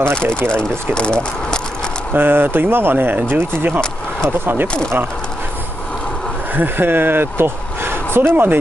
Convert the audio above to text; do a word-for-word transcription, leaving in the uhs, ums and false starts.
なきゃいけないんですけども、えーと今がねじゅういちじはん、あとさんじゅっぷんかな。えーとそれまで。